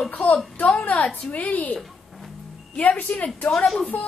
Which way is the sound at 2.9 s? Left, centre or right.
Left.